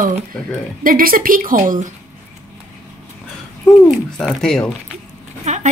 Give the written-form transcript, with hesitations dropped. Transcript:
Okay. There's a peak hole. Ooh, is that a tail?